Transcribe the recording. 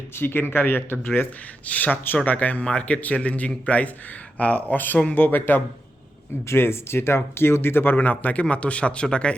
Chicken curry একটা dress 700 টাকায়, market challenging price, অসম্ভব একটা ড্রেস যেটা কেউ দিতে পারবে না আপনাকে, মাত্র 700 টাকায়।